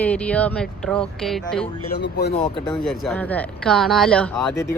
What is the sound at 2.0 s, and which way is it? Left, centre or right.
Speech, left.